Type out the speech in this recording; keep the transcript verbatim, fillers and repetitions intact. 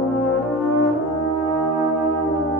(no speech)